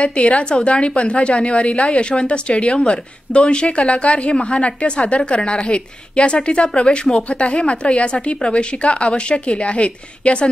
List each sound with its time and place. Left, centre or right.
0.0 s a woman's voice: left